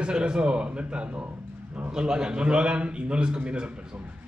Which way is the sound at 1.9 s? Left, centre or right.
Centre.